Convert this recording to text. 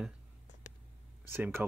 Same color.